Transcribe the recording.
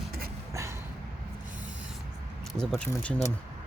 Zobaczymy, czy nam